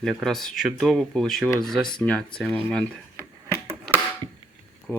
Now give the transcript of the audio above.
Якраз чудово вийшло засняти цей момент.